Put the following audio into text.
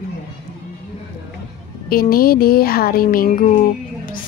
Ini di hari Minggu.